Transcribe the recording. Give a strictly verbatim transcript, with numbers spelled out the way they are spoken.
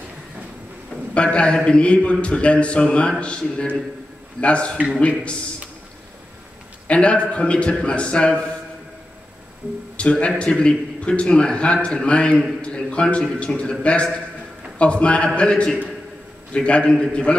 But I have been able to learn so much in the last few weeks, and I've committed myself to actively putting my heart and mind and contributing to the best of my ability regarding the development.